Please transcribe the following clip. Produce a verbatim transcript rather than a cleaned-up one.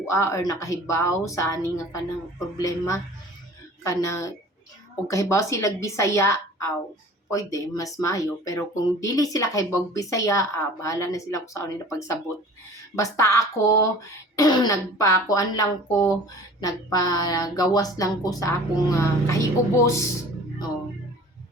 Or nakahibaw sa ani nga kanang problema, kana ug kahibaw sila Bisaya, aw pwede mas maayo, pero kung dili sila kahibaw Bisaya, ah, bahala na sila kung saan nila pagsabot. Basta ako nagpakuan lang ko, nagpagawas lang ko sa akong uh, kahiubos. Oh.